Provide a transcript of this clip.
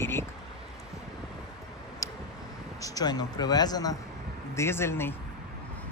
Рік. Щойно привезена, дизельний.